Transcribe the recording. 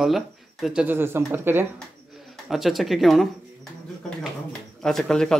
तो चाचा से संपर्क करिए। अच्छा, अच्छा, क्या क्या होना? अच्छा, कल।